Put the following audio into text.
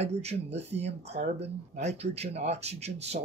Hydrogen, lithium, carbon, nitrogen, oxygen, sulfur.